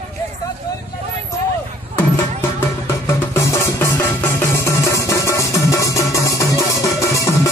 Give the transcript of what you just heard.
(no speech)